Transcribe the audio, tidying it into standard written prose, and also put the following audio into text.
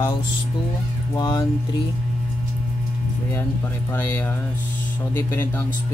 House 2, 1, 3. So yan, pare-parehas. So different ang